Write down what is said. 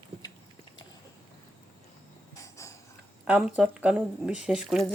আম চটকানো বিশেষ করে।